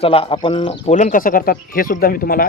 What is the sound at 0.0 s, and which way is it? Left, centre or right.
Speech, left.